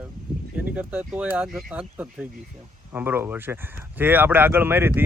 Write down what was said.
એની કરતાં તોય આગતર થઈ ગઈ છે એમ. હા, બરોબર છે. જે આપણે આગળ મારી હતી.